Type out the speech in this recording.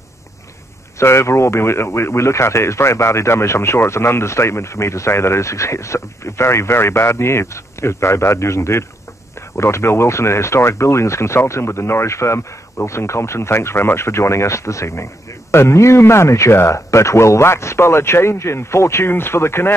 So overall, we look at it, it's very badly damaged. I'm sure it's an understatement for me to say that it's very, very bad news. It's very bad news indeed. Well, Dr. Bill Wilson, a historic buildings consultant with the Norwich firm Wilson Compton, thanks very much for joining us this evening. A new manager, but will that spell a change in fortunes for the Canaries?